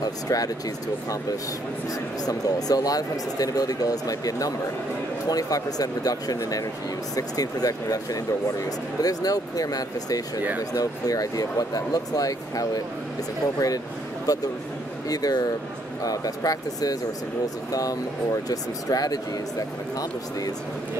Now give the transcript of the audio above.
Of strategies to accomplish some goals. So a lot of times sustainability goals might be a number, 25% reduction in energy use, 16% reduction in indoor water use. But there's no clear manifestation, and there's no clear idea of what that looks like, how it is incorporated. But the either best practices or some rules of thumb or just some strategies that can accomplish these.